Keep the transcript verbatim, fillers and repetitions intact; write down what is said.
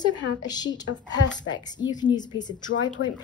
Also have a sheet of Perspex. You can use a piece of dry point.